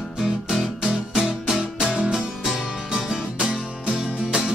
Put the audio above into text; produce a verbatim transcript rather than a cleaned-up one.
(no speech)